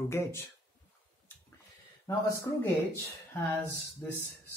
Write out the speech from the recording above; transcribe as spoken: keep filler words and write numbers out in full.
Gauge. Now a screw gauge has this